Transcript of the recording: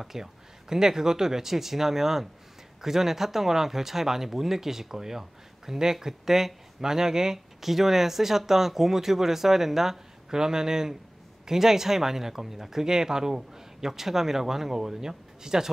생각해요. 근데 그것도 며칠 지나면 그 전에 탔던 거랑 별 차이 많이 못 느끼실 거예요. 근데 그때 만약에 기존에 쓰셨던 고무 튜브를 써야 된다 그러면은 굉장히 차이 많이 날 겁니다. 그게 바로 역체감이라고 하는 거거든요. 진짜.